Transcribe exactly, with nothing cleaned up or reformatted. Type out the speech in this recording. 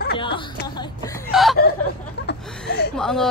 Mọi người.